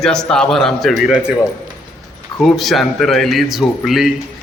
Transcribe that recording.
जास्त आभार आमच्या वीराचे बाबा. खूप शांत राहिली, झोपली.